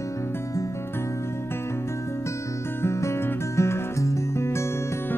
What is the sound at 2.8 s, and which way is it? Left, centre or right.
Music, left.